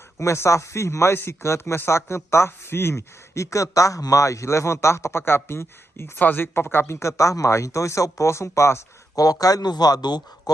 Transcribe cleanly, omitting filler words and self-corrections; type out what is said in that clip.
Começar a firmar esse canto, começar a cantar firme e cantar mais, levantar Papa Capim e fazer Papa Capim cantar mais. Então esse é o próximo passo. Colocar ele no voador,